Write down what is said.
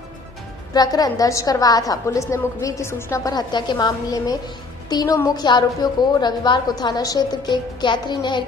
प्रकरण दर्ज करवाया था। पुलिस ने मुखबिर की सूचना पर हत्या के मामले में तीनों मुख्य आरोपियों को रविवार को थाना क्षेत्र के कैथरी नहर।